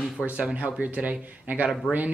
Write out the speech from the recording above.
24/7 Help here today, and I got a brand